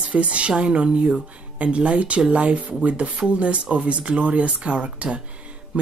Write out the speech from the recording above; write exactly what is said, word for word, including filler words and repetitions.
Face shine on you and light your life with the fullness of his glorious character.